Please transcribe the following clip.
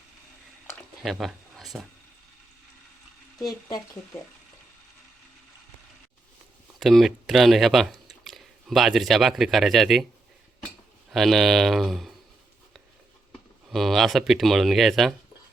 हे पहा असा. ते एक टाकते. तर मित्रांनो, ह्या पहा, बाजरीच्या भाकरी करायच्या आधी आणि असं पीठ मळून घ्यायचा.